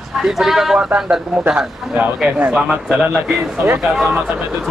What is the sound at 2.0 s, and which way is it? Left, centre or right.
Speech, right.